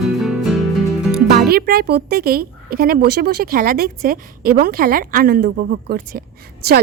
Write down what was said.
বাড়ির প্রায় প্রত্যেকেই এখানে বসে বসে খেলা দেখছে এবং খেলার আনন্দ উপভোগ করছে। চল।